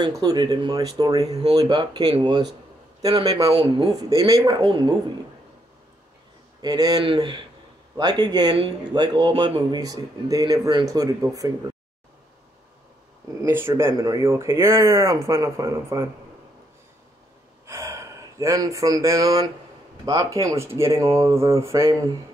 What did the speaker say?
Included in my story, only Bob Kane was. Then I made my own movie. They made my own movie. And then, like again, like all my movies, they never included Bill Finger. Mr. Batman, are you okay? Yeah, I'm fine, I'm fine, I'm fine. Then from then on, Bob Kane was getting all the fame.